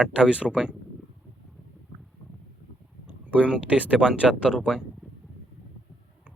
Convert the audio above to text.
28 रुपये. भुईमुग 30 ते 75 रुपये.